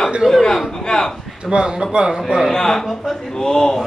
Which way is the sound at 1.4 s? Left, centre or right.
Right.